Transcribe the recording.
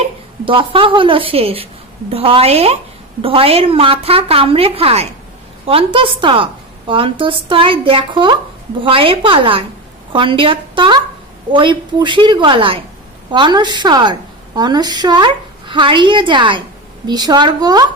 দফা হলো শেষ। ঢয়ে ঢয়ের মাথা কামড়ে খায়। অন্তস্থ, অন্তস্তয় দেখো ভয়ে পালায়। খণ্ডীয়ত্ব ওই পুষির গলায়। অনস্বর, অনস্বর হারিয়ে যায়। বিসর্গ।